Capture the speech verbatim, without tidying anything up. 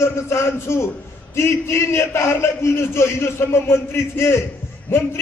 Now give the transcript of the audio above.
गर्न चाहन्छु, ती ती नेताहरूलाई बुझ्नुहोस् जो हिजोसम्म मन्त्री थिए। मन्त्री।